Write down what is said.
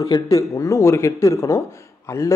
Head ஒன்று ஒரு head இருக்கணும், அல்லது.